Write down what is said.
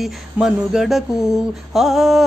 మనుగడకు. ఆ.